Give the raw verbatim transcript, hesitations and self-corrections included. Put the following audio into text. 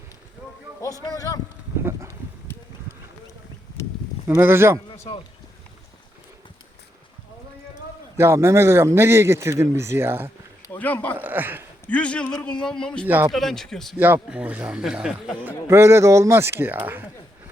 Osman hocam. Mehmet hocam. Eline sağlık. Ya Mehmet hocam, nereye getirdin bizi ya? Hocam bak, yüz yıldır kullanılmamış Yapma. patikadan çıkıyorsun. Yapma hocam ya. Böyle de olmaz ki ya.